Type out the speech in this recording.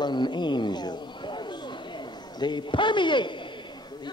Angels. They permeate.